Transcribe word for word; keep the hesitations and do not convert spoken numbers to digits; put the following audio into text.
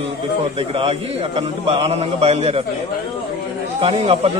Before దగ్గర ఆగి అక్కడ నుండి ఆనందంగా బయలుదేరారు. కానీ ఇంక అప్పటి.